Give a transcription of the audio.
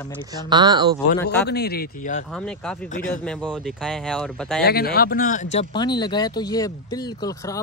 मेरे ख्याल में। हाँ, वो ना उग नहीं रही थी यार। हमने काफी वीडियोस में वो दिखाया है और बताया भी है। लेकिन अब ना जब पानी लगाया तो ये बिल्कुल खराब।